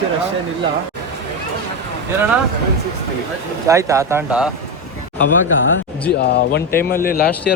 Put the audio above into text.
Rush ಏನಿಲ್ಲ. ಏನಣ್ಣ, ಆಯ್ತಾ ತಾಂಡ? ಅವಾಗ ಒನ್ ಟೈಮಲ್ಲಿ ಲಾಸ್ಟ್ ಇಯರ್.